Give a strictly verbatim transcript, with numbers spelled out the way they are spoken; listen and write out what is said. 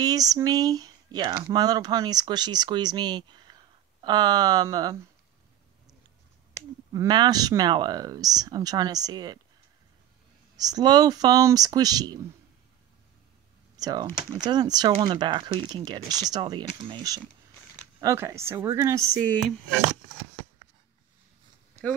Squeeze Me. Yeah, My Little Pony Squishy Squeeze Me. Um, marshmallows. I'm trying to see it. Slow foam squishy. So it doesn't show on the back who you can get. It's just all the information. Okay, so we're gonna see who